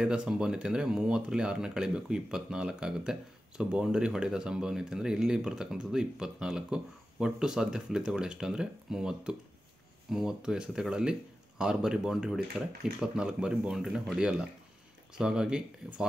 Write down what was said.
ಸಂಭವನೀಯತೆ ಅಂದರೆ 30ರಲ್ಲಿ 6ನ ಕಳಿಬೇಕು, 24 ಆಗುತ್ತೆ. ಸೊ ಬೌಂಡರಿ ಹೊಡೆದ ಸಂಭವನೀಯತೆ ಅಂದರೆ ಇಲ್ಲಿ ಬರ್ತಕ್ಕಂಥದ್ದು 24. ಒಟ್ಟು ಸಾಧ್ಯ ಫಲಿತಗಳು ಎಷ್ಟು ಅಂದರೆ 30. 30 ಎಸೆತಗಳಲ್ಲಿ 6 ಬಾರಿ ಬೌಂಡ್ರಿ ಹೊಡಿತಾರೆ, 24 ಬಾರಿ ಬೌಂಡ್ರಿನ ಹೊಡೆಯಲ್ಲ. ಸೊ ಹಾಗಾಗಿ.